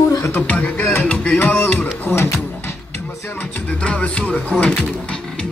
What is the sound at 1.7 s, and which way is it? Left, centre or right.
Music, left.